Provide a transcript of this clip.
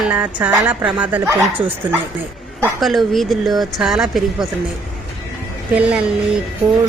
చాలా ప్రమాదాలు పొంచి చూస్తున్నాయి. కుక్కలు వీధుల్లో చాలా పెరిగిపోతున్నాయి. పిల్లల్ని.